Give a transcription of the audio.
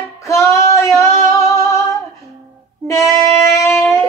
Call your name.